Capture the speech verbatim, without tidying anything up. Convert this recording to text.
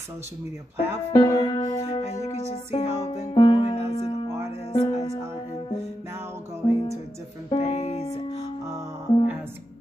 Social media platform, and you can just see how I've been growing as an artist, as I am now going to a different phase uh, as.